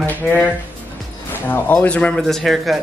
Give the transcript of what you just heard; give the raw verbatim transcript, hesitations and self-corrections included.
My hair, and I'll always remember this haircut.